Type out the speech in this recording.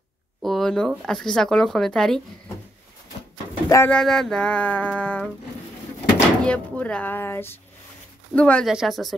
1. A scris acolo în comentarii. Da, na, na, na. Iepuraș. Nu v-am zis această.